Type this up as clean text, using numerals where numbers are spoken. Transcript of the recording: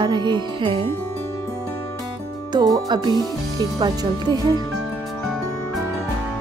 रहे हैं, तो अभी एक बार चलते हैं।